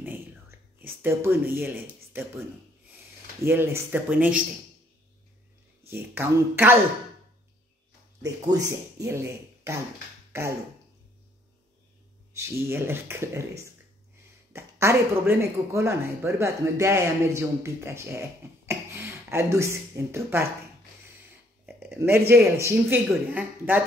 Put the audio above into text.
Femeilor. E stăpânul, el e stăpânul. El le stăpânește. E ca un cal de curse. El e calul, calul. Și el îl călăresc. Dar are probleme cu coloana, e bărbatul meu, de-aia merge un pic așa, adus într-o parte. Merge el și în figuri, ha? Data